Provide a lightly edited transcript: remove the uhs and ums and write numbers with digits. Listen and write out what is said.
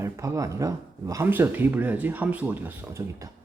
알파가 아니라 이거 함수에 대입을 해야지. 함수가 어디 갔어? 저기 있다.